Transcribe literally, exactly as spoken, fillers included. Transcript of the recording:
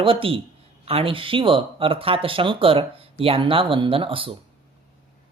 पार्वती आणि शिव अर्थात शंकर यांना वंदन असो.